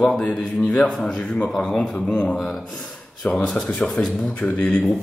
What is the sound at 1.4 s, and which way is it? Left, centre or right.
Speech, centre.